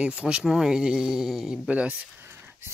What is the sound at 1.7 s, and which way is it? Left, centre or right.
Speech, centre.